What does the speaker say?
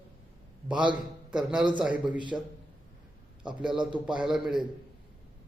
भाग करणारच आहे भविष्यात, आपल्याला तो पाहायला मिळेल.